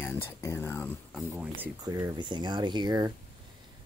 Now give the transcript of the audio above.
And I'm going to clear everything out of here.